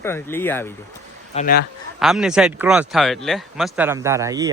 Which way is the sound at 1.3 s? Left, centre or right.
Left.